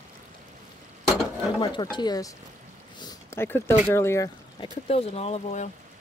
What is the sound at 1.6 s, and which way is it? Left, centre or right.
Speech, centre.